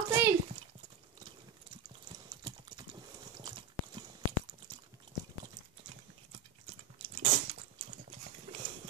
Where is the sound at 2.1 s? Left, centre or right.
Centre.